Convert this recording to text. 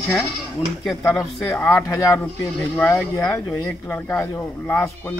हैं, उनके तरफ से 8,000 रुपये भिजवाया गया है। जो एक लड़का जो लाश को।